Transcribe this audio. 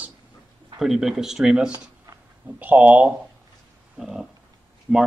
Pretty big extremist. Paul, Martin.